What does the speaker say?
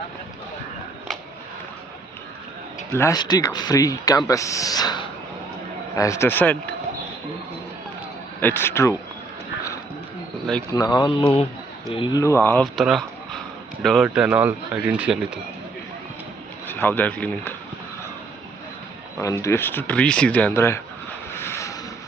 Plastic free campus, as they said, it's true. Like, ನಾನು ಎಲ್ಲೂ ಆ ಥರ dirt and all I didn't see anything. How they are cleaning. And ಎಷ್ಟು trees ಇದೆ ಅಂದರೆ.